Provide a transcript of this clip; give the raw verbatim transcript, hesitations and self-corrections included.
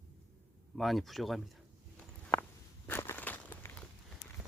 많이 부족합니다.